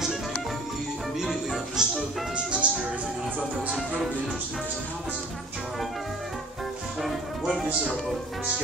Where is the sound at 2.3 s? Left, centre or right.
Right.